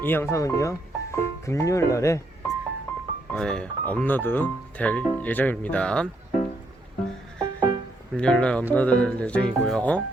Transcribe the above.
이 영상은요, 금요일날에 업로드 될 예정입니다. 금요일날 업로드 될 예정이고요.